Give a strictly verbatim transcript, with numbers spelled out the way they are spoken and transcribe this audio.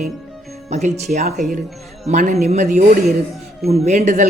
மகிழ்ச்சியாக இரு, மன நிம்மதியோடு இரு. உன் வேண்டுதல்.